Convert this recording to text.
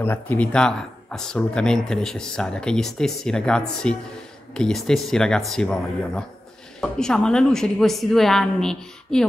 È un'attività assolutamente necessaria che gli stessi ragazzi vogliono. Diciamo, alla luce di questi 2 anni, io